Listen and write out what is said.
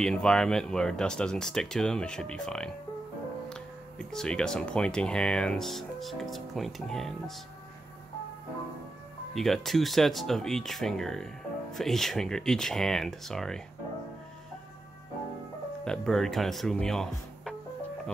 Environment where dust doesn't stick to them, it should be fine. So you got some pointing hands. So you got some pointing hands. You got two sets of each finger. For each finger, each hand, sorry. That bird kind of threw me off.